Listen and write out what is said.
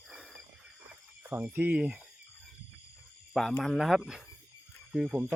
ฝั่งที่ ป่ามันนะครับ คือผม